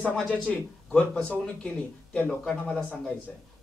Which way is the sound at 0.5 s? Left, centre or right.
Centre.